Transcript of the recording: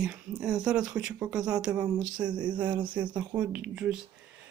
Зараз хочу показати вам оце, і зараз я знаходжусь.